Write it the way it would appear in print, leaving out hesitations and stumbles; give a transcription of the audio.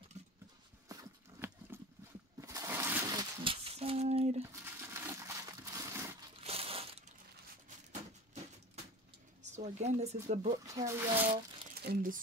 What's inside? So again, this is the Brooke Carryall in the